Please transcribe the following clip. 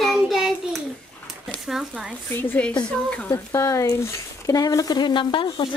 Daddy. It smells nice. Is it the phone? Can I have a look at her number? What's